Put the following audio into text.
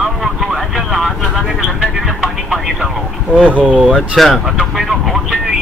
वो तो ऐसे हाथ लगाने से लगता है जैसे पानी पानी सा हो। ओहो, अच्छा। तो फिर उसे।